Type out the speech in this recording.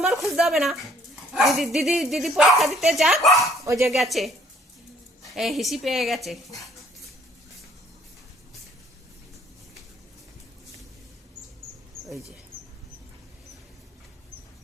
তোমার খুঁজতে হবে না, দিদি দিদি দিদি পরীক্ষা দিতে যাক, ওই যে গেছে, এই হিসি পেয়ে গেছে। ওই যে।